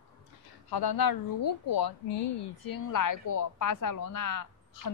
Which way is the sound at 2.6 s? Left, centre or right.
Left.